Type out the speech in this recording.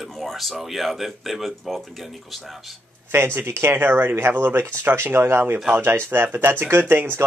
More. So, yeah, they've both been getting equal snaps. Fans, if you can't hear already, we have a little bit of construction going on. We apologize for that, but that's a good thing. It's going.